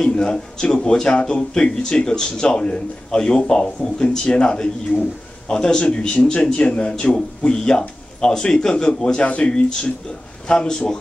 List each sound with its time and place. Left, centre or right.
0.0 s speech: centre
5.8 s speech: left